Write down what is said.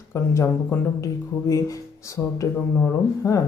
কারণ জাম্বো কন্ডমটি খুবই সফট এবং নরম। হ্যাঁ।